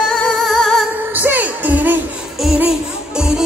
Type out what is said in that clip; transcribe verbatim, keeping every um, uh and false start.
Si ini, ini, ini.